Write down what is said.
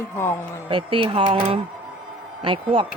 ฮองมัน ไปตี้ฮองในควก